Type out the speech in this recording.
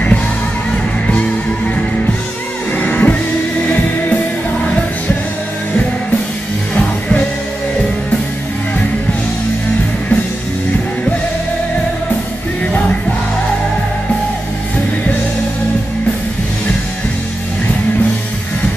We are the champions, my friend. We'll keep on fighting to the end.